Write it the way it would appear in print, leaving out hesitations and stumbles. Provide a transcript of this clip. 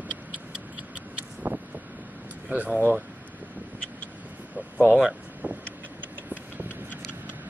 佢同我講嘅。